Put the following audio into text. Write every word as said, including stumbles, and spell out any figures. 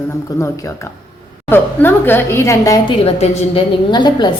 നമുക്ക് നോക്കി നോക്കാം. അപ്പോൾ നമുക്ക് ഈ രണ്ടായിരത്തി ഇരുപത്തഞ്ചിന്റെ നിങ്ങളുടെ പ്ലസ്.